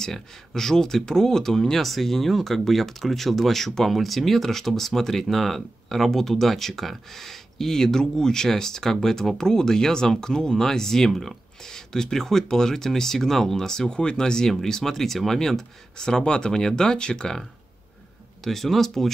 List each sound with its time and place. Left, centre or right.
0.0 s speech: centre
16.1 s speech: left
18.4 s speech: centre